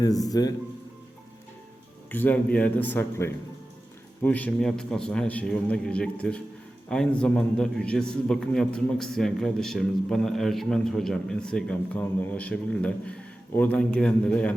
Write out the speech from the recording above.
Güzel bir yerde saklayın. Bu işlemi yaptıktan sonra her şey yoluna girecektir. Aynı zamanda ücretsiz bakım yaptırmak isteyen kardeşlerimiz bana Ercüment Hocam Instagram kanalına ulaşabilirler. Oradan gelenlere yani.